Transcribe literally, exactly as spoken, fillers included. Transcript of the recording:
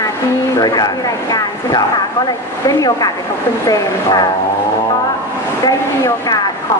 ที่ รายการ ที่รายการใช่ไหมคะก็เลยได้มีโอกาสไปพบคุณเจมส์ค่ะ อ๋อ ก็ได้มีโอกาสขอ